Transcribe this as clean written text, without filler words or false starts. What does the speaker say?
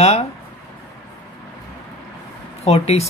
40।